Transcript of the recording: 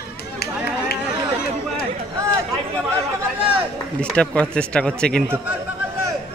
Disturb করার চেষ্টা করছে কিন্তু।